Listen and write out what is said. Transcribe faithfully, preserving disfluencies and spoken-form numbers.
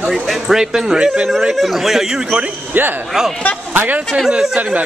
Raping, raping, raping. Wait, are you recording? Yeah. Oh. I gotta turn the setting back.